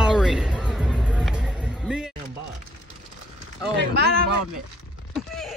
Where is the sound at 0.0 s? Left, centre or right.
Centre.